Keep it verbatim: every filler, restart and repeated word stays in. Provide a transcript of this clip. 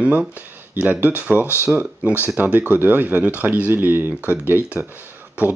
Il a deux de force, donc c'est un décodeur, il va neutraliser les codes gate. Pour